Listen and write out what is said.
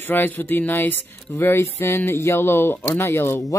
Stripes with the nice, very thin yellow, or not yellow, white.